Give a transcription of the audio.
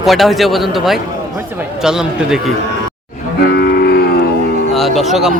কয়টা হয়েছে পর্যন্ত ভাই? হয়েছে ভাই। চললাম একটু দেখি। দর্শক।